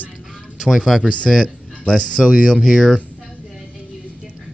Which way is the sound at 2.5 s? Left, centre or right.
Centre.